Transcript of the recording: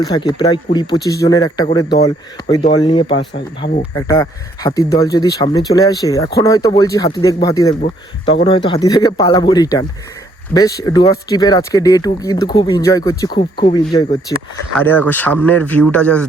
থাকে, প্রায় 20-25 জনের একটা করে দল, ওই দল নিয়ে পাস হয়। ভাবো একটা হাতির দল যদি সামনে চলে আসে, এখন হয়তো বলছি হাতি দেখবো হাতি দেখবো, তখন হয়তো হাতি থেকে পালাবো রিটার্ন। বেশ ডুয়ার্স ট্রিপের আজকে ডে 2 কিন্তু খুব এনজয় করছি, খুব খুব এনজয় করছি। আরে দেখো সামনের ভিউটা জাস্ট।